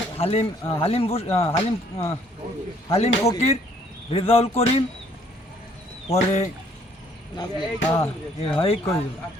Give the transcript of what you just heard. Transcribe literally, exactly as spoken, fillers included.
হালিম আহ, Halim bush- আহ, হালিম আহ, হালিম ফকির, রেজাউল করিম, পরে আহ, এই হয় কই।